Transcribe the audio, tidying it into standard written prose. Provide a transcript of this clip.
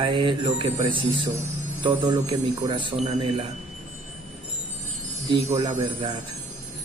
Lo que preciso, todo lo que mi corazón anhela. Digo la verdad.